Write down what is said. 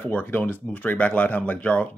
Footwork. He don't just move straight back a lot of times like